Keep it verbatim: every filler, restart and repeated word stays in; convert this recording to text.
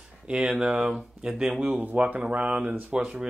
And um, and then we was walking around in the sports arena.